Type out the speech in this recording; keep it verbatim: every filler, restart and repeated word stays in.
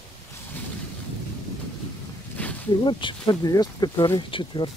И вот подъезд, который четвертый.